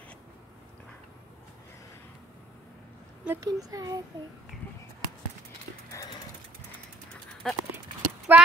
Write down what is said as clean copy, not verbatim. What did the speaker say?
Look inside.